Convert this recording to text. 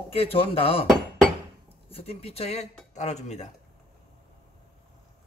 곱게 저은 다음 스팀 피처에 따라줍니다.